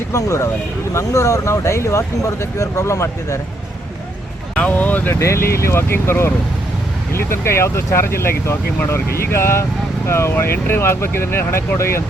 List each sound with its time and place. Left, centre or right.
0.1 s speech: left
4.5 s speech: centre
5.2 s speech: left